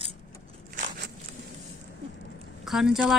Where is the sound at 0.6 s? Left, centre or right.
Right.